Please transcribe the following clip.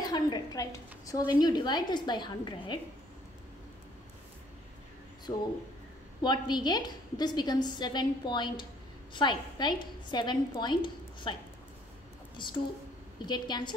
100, right? So when you divide this by 100, so what we get, this becomes 7.5, right? 7.5. These two get cancelled.